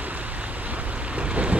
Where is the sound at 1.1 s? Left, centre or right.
Right.